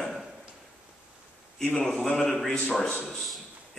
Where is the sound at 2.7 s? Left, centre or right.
Centre.